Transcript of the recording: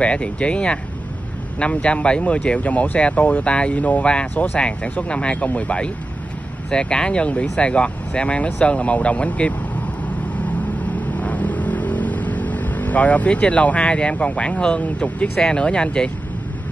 Vẻ thiện chí nha. 570 triệu cho mẫu xe Toyota Innova số sàn, sản xuất năm 2017. Xe cá nhân biển Sài Gòn, xe mang nước sơn là màu đồng ánh kim. Rồi ở phía trên lầu 2 thì em còn khoảng hơn chục chiếc xe nữa nha anh chị.